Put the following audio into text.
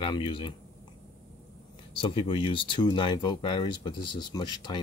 I'm using. Some people use two 9-volt batteries, but this is much